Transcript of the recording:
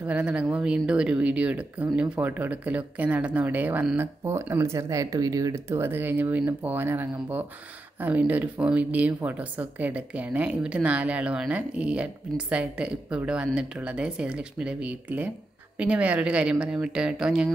വരാൻ തുടങ്ങുമ്പോൾ വീണ്ടും ഒരു വീഡിയോ എടുക്കലും ഫോട്ടോ എടുക്കലും ഒക്കെ നടന്നവിടെ വന്നപ്പോൾ നമ്മൾ ചെറുതായിട്ട് വീഡിയോ എടുത്തു. അത് കഴിഞ്ഞപ്പോൾ വീണ്ടും പോകാനിറങ്ങുമ്പോൾ വീണ്ടും ഒരു വീഡിയോയും ഫോട്ടോസും ഒക്കെ എടുക്കുകയാണ്. ഇവർ നാലാളുമാണ് ഈ അഡ്മിൻസായിട്ട് ഇപ്പോൾ ഇവിടെ വന്നിട്ടുള്ളത് സേതുലക്ഷ്മിയുടെ വീട്ടിൽ. പിന്നെ വേറൊരു കാര്യം പറയാൻ വിട്ടു കേട്ടോ. ഞങ്ങൾ.